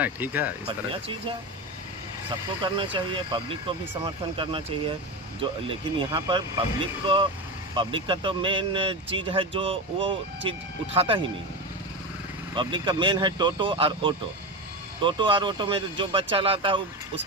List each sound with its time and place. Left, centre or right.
0.0 s speech: centre
2.7 s speech: right
12.5 s speech: centre